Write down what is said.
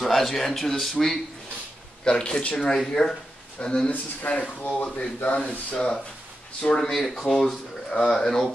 So as you enter the suite, got a kitchen right here, and then this is kind of cool what they've done is sort of made it closed and open.